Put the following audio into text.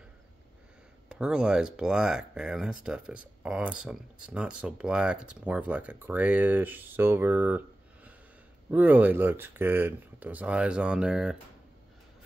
Pearlized black, man, that stuff is awesome. It's not so black, it's more of like a grayish silver. Really looks good with those eyes on there.